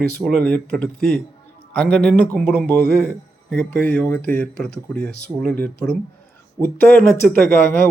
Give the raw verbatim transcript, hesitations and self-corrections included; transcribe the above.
சூழல் ஏற்படுத்தி அங்கே நின்று கும்பிடும்போது மிகப்பெரிய யோகத்தை ஏற்படுத்தக்கூடிய சூழல் ஏற்படும். உத்தர நட்சத்திரக்காரங்க.